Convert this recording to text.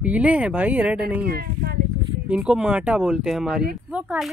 पीले हैं भाई, रेड नहीं है। इनको माटा बोलते हैं हमारी। वो काले।